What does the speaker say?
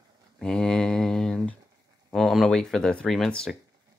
And, well, I'm going to wait for the 3 minutes to